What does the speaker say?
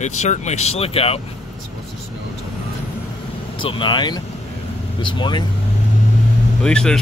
It's certainly slick out. It's supposed to snow till 9. Till 9 this morning? At least there's